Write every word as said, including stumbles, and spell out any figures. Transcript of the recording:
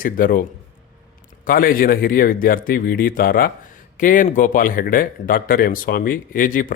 ವಹಿಸಿದ್ದರು. ಕಾಲೇಜಿನ ಹಿರಿಯ ವಿದ್ಯಾರ್ಥಿ ವಿಡಿ ತಾರಾ, K N Gopal Hegde, doctor M Swami, AG.